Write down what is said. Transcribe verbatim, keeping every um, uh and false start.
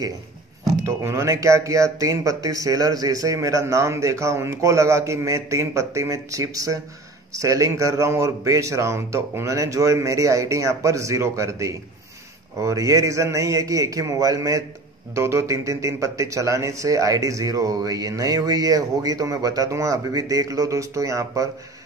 तो उन्होंने क्या किया, तीन पत्ती सेलर जैसे ही मेरा नाम देखा उनको लगा कि मैं तीन पत्ती में चिप्स सेलिंग कर रहा हूँ और बेच रहा हूँ, तो उन्होंने जो है मेरी आईडी यहाँ पर ज़ीरो कर दी। और ये रीज़न नहीं है कि एक ही मोबाइल में दो दो तीन तीन तीन पत्ती चलाने से आईडी ज़ीरो हो गई है, नहीं हुई है, होगी तो मैं बता दूंगा। अभी भी देख लो दोस्तों, यहाँ पर।